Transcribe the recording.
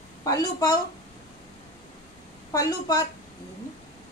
Pallu part.